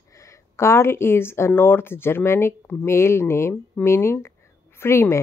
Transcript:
Karl is a North Germanic male name meaning free man.